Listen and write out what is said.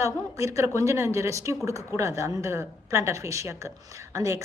இருக்கிற கொஞ்ச நஞ்ச ரெஸ்ட்டையும் கொடுக்கக்கூடாது அந்த பிளான்டர் ஃபேஷியாக்கு. அந்த.